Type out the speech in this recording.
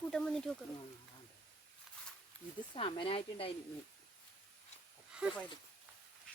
കൂട്ടം വന്നിട്ട് നോക്കുന്നു. ഇത് സമനായിട്ടുണ്ടായിനി.